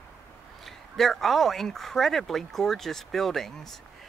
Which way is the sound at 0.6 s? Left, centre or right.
Centre.